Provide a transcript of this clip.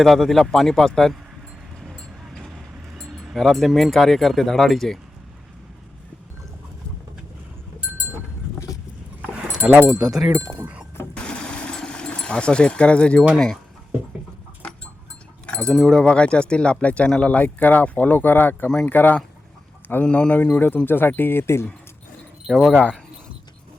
आता तिला पाणी पाजतात घरातले मेन कार्यकर्ते धडाडीचे. ह्याला बोलतात रेड. असं शेतकऱ्याचं जीवन आहे. अजून व्हिडिओ बघायचे असतील, आपल्या चॅनलला लाईक करा, फॉलो करा, कमेंट करा. अजून नवनवीन व्हिडिओ तुमच्यासाठी येतील. हे बघा.